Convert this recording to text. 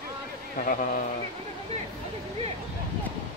하하하.